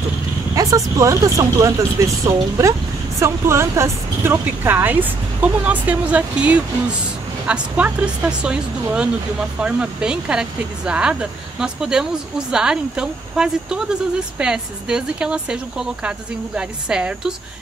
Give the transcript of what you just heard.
Essas plantas são plantas de sombra, são plantas tropicais. Como nós temos aqui as quatro estações do ano de uma forma bem caracterizada, nós podemos usar então quase todas as espécies, desde que elas sejam colocadas em lugares certos.